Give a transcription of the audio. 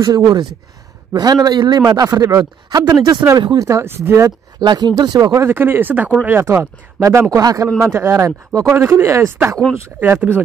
Ugu horreysay waxaana la yimaada afar dhibcood. Haddana Chelsea waxay ku jirtaa sideedaad, laakiin Chelsea waa kooxda keliya ee saddex kulan ciyaarta, maadaama kooxaha kale maanta ciyaarayaan. Waa kooxda keliya ee saddex kulan ciyaarta bis.